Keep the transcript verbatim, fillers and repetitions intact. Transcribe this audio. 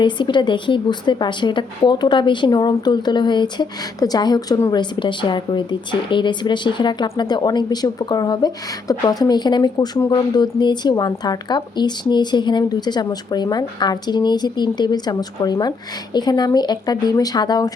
রেসিপিটা দেখেই বুঝতে পারছেন এটা কতটা বেশি নরম তুলতুলে হয়েছে। তো যাই হোক, চলুন রেসিপিটা শেয়ার করে দিচ্ছি। এই রেসিপিটা শিখে রাখলে আপনাদের অনেক বেশি উপকার হবে। তো প্রথমে এখানে আমি কুসুম গরম দুধ নিয়েছি one third cup, east নিয়েছি এখানে আমি দুই চা চামচ পরিমাণ, আর চিনি নিয়েছি তিন টেবিল চামচ পরিমাণ। এখানে আমি একটা ডিমের সাদা অংশ।